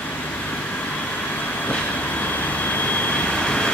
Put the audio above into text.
(no speech)